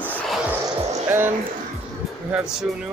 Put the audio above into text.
And we have two new.